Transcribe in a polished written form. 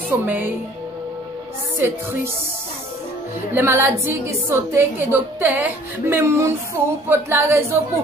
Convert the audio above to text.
Somèy, se tris. Lè maladi ki sote ke doktè, menm moun fou pot larezon pou.